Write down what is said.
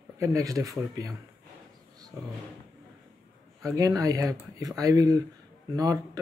Okay, next day 4 p.m. So again I have, if I will not